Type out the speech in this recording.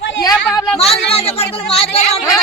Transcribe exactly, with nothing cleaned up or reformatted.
ఏం ప్రాబ్లం?